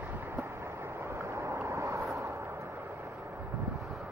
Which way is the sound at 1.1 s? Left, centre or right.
Right.